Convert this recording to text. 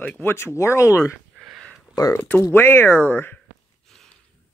Like, which world or to where?